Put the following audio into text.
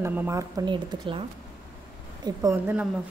நம்ம மார்க் பண்ணி எடுத்துக்கலாம். இப்போ வந்து நம்ம